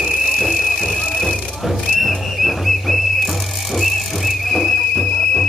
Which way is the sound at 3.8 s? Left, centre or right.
Centre.